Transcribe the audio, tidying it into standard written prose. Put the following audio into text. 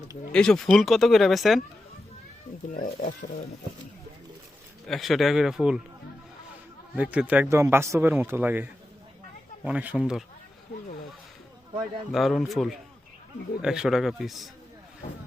এইসব ফুল কত করে বেচেন? এগুলো 100 টাকা। 100 টাকা করে ফুল। দেখতে তো একদম বাস্তবের মতো লাগে, অনেক সুন্দর, দারুণ ফুল, 100 টাকা পিস।